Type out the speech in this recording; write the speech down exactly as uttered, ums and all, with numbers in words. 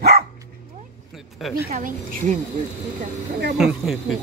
Vem cá, vem. Vem cá. Cadê a moça?